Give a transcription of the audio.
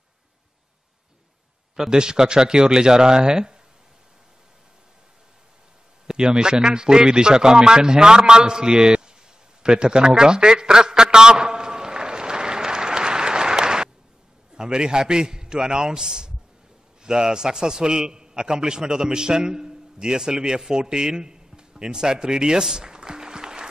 उद्दिष्ट कक्षा की ओर ले जा रहा है। यह मिशन पूर्वी दिशा का मिशन है, इसलिए पृथक्करण होगा। Stage thrust cut off. I'm very happy to announce the successful accomplishment of the mission GSLV F-14 INSAT 3DS.